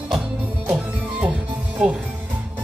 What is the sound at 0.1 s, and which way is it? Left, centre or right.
Music, centre.